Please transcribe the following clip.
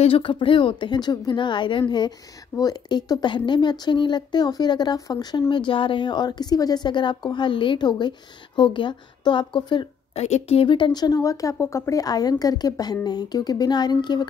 ये जो कपड़े होते हैं जो बिना आयरन है वो एक तो पहनने में अच्छे नहीं लगते, और फिर अगर आप फंक्शन में जा रहे हैं और किसी वजह से अगर आपको वहाँ लेट हो गया तो आपको फिर एक ये भी टेंशन होगा कि आपको कपड़े आयरन करके पहनने हैं, क्योंकि बिना आयरन किए हुए।